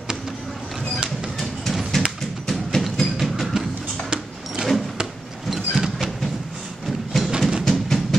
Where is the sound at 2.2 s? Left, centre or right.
Centre.